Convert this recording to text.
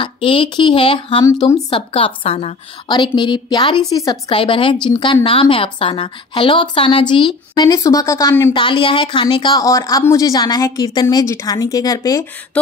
एक ही है हम तुम सबका अफसाना। और एक मेरी प्यारी सी सब्सक्राइबर है जिनका नाम है अफसाना। हेलो अफसाना जी। मैंने सुबह का काम निपटा लिया है खाने का और अब मुझे जाना है कीर्तन में जिठानी के घर पे। तो।